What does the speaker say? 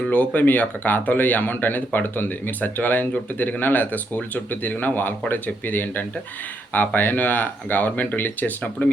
లోపే మీ యొక్క ఖాతాలో ఈ అమౌంట్ అనేది పడుతుంది. మీరు సచివాలయం చుట్టూ తిరిగినా లేకపోతే స్కూల్ చుట్టూ తిరిగినా వాళ్ళు కూడా చెప్పేది ఏంటంటే, ఆ పైన గవర్నమెంట్ రిలీజ్ చేసినప్పుడు.